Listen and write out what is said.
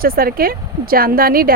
వచ్చేసరికి జాందాని.